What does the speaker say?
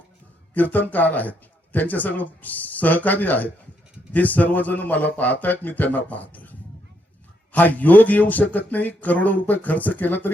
कीर्तनकार आहेत, त्यांचे सगळं सहकारी आहेत, हे सर्वजण मला पाहतायत, मी त्यांना पाहतोय. हा योग येऊ शकत नाही. करोडो रुपये खर्च केला तरी.